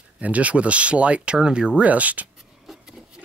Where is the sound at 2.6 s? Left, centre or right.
Centre.